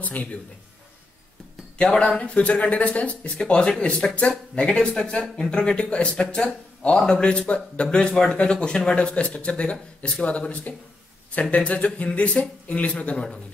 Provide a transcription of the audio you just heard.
सही भी होते हैं। क्या पढ़ा हमने? Future continuous tense, इसके positive structure, negative structure, interrogative का स्ट्रक्चर और WH word का जो क्वेश्चन वर्ड है उसका स्ट्रक्चर देगा। इसके बाद अपन इसके सेंटेंसेस जो हिंदी से इंग्लिश में कन्वर्ट होंगे।